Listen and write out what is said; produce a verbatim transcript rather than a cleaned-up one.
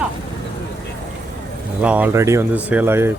இதெல்லாம் ஆல்ரெடி வந்து சேல் ஆகி.